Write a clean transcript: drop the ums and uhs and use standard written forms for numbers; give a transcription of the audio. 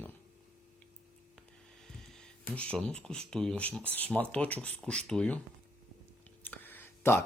Ну що, ну скуштую, шматочок скуштую. Так.